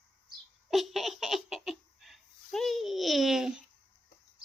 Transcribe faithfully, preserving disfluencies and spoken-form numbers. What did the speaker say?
เฮ้ย